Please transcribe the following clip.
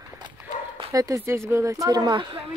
Это здесь была тюрьма.